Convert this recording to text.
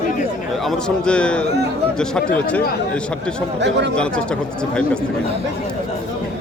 আমাদের সামনে যে যে সারটি রয়েছে, এই সারটি সম্পর্কে জানার চেষ্টা করতেছি ভাইয়ের কাছ থেকে।